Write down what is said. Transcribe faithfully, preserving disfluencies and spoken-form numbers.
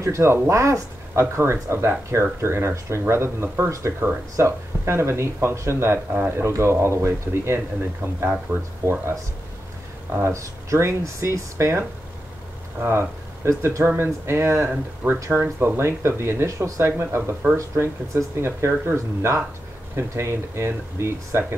To the last occurrence of that character in our string rather than the first occurrence. So kind of a neat function that uh, it'll go all the way to the end and then come backwards for us. Uh, string C span. Uh, this determines and returns the length of the initial segment of the first string consisting of characters not contained in the second.